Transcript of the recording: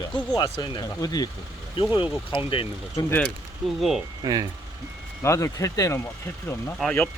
끄고 왔어요, 내가. 어디에 끄고? 요거 가운데 있는 거. 근데 끄고 네. 나중에 캘 때는 뭐 캘 필요 없나? 아, 옆에.